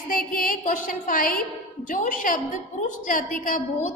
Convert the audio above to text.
देखिए क्वेश्चन 5, जो शब्द पुरुष जाति का बोध